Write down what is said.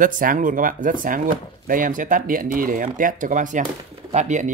Rất sáng luôn các bạn, rất sáng luôn. Đây em sẽ tắt điện đi để em test cho các bác xem. Tắt điện đi.